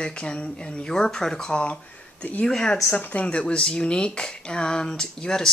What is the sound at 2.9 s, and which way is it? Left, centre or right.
Speech, left.